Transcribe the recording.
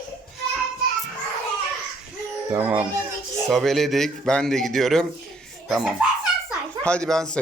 Tamam. Sobeledik. Ben de gidiyorum. Tamam. Sen say. Hadi ben.